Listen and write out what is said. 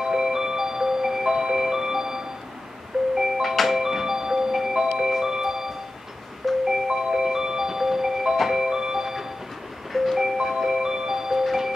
(no speech)